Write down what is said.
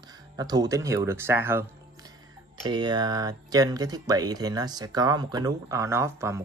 Nó thu tín hiệu được xa hơn. Thì trên cái thiết bị thì nó sẽ có một cái nút on off và một.